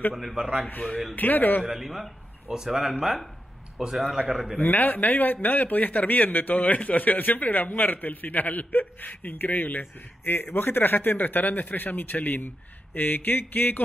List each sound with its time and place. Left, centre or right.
0.1 s speech: centre
1.1 s a man's voice: left
1.7 s a man's voice: centre
4.6 s a man's voice: left